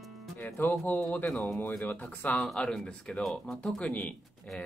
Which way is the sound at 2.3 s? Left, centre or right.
Centre.